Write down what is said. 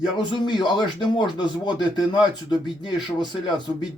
Я розумію, але ж не можна зводити націю до біднішого селянства.